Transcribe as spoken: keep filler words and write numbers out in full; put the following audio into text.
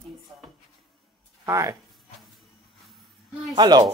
Hi. Hi. Hello.